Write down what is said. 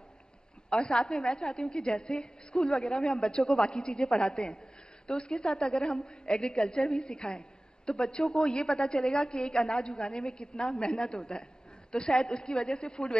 और साथ में मैं चाहती हूँ कि जैसे स्कूल वगैरह में हम बच्चों को बाकी चीज़ें पढ़ाते हैं, तो उसके साथ अगर हम एग्रीकल्चर भी सिखाएं तो बच्चों को ये पता चलेगा कि एक अनाज उगाने में कितना मेहनत होता है, तो शायद उसकी वजह से फूड।